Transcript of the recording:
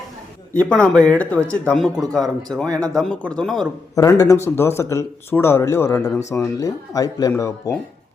இப்போ நம்ம எடுத்து வச்சு தம்மு கொடுக்க ஆரம்பிச்சிருவோம். ஏன்னா தம்மு கொடுத்தோம்னா ஒரு 2 நிமிஷம் தோசைக்கல் சூடாகிற வரையிலும் ஒரு 2 நிமிஷம் வந்துலையும் ஹை ஃப்ளேமில் வைப்போம்.